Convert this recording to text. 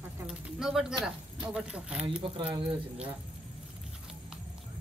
నువ్వు పట్టుకోరా, నువ్వు పట్టుకో. ఈ పక్క రాయాలి వచ్చిందా?